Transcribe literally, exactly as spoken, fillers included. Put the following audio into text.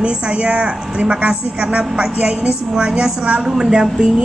Ini saya terima kasih karena Pak Kiai ini semuanya selalu mendampingi.